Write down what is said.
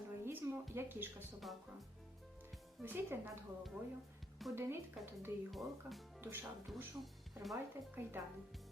Героїзму, як кішка з собакою. Висіти над головою, куди нитка, туди й голка, душа в душу, рвайте кайдани.